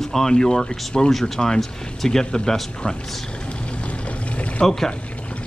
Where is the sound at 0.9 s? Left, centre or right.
Left.